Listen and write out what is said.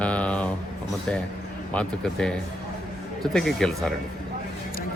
ಮತ್ತು ಮಾತುಕತೆ ಜೊತೆಗೆ ಕೆಲಸ ನಡೀತದೆ.